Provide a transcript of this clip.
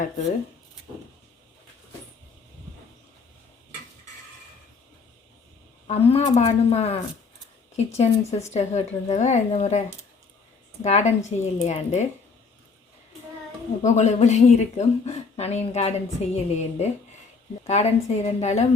இருக்குது. அம்மா பானுமா kitchen sister கேட்டிருந்தவ இந்த முறை கார்டன் செய்யலையாண்டு. இப்போ உங்களுக்கு விளங்கி இருக்கும் நான் ஏன் கார்டன் செய்யலையேண்டு. கார்டன் செய்கிறண்டாலும்.